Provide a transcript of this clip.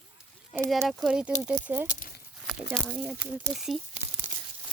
এই যারা খড়ি তুলতেছে, এই যে আমিও তুলতেছি।